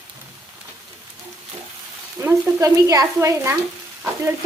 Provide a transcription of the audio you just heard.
मस्त कमी गॅसवर आहे ना आपल्याला.